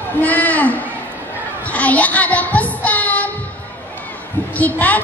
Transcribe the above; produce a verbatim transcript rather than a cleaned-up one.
Nah, saya ada pesan. Kita.